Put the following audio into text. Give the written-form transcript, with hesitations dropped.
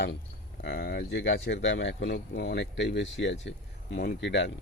যে গাছের দাম এখনও অনেকটাই বেশি আছে, মনকিডাং।